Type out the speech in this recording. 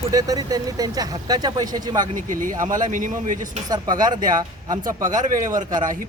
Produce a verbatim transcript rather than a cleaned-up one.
कुठेतरी त्यांनी त्यांच्या हक्काच्या पैशाची मागणी केली, आम्हाला मिनिमम वेजेसनुसार पगार द्या, आमचा पगार वेळेवर करा, ही.